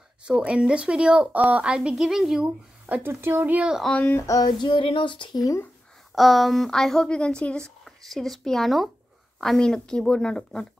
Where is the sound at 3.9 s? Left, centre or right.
Left.